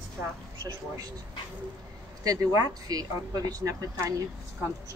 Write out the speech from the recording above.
Przeszłości. Wtedy łatwiej o odpowiedź na pytanie, skąd.